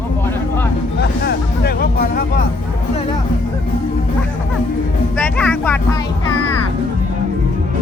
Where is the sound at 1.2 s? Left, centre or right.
Left.